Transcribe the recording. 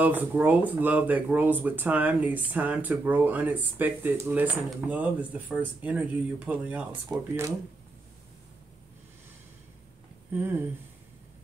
Loves growth, love that grows with time, needs time to grow. Unexpected lesson in love is the first energy you're pulling out, Scorpio.